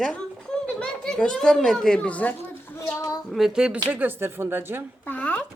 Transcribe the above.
Göster Mete bize. Mete bize göster Fundacığım. Bak.